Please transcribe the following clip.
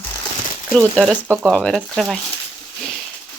Круто, розпаковуй, розкривай.